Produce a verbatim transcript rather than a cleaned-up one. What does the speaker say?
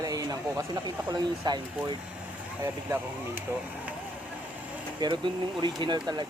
Kinainan ko kasi nakita ko lang yung signboard. Kaya bigla akong huminto. Pero dun yung original talaga.